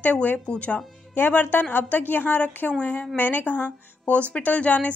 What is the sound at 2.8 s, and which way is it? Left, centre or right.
Speech, left.